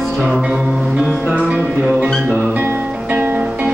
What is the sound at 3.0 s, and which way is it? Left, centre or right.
Music, right.